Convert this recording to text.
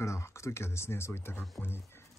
から履くときはですね、そういった格好に。